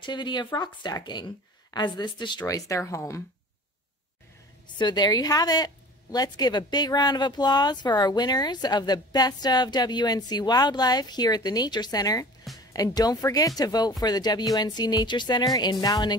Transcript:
Activity of rock stacking, as this destroys their home. So there you have it. Let's give a big round of applause for our winners of the Best of WNC Wildlife here at the Nature Center. And don't forget to vote for the WNC Nature Center in Mountain and